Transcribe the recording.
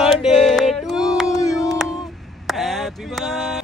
Birthday to you, happy birthday.